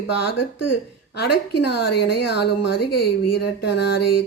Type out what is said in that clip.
பாகத்து அடக்கினார் எனையாளும் அதிகை வீரட்டனாரே.